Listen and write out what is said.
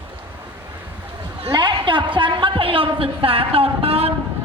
และจบชั้นมัธยมศึกษาตอนต้น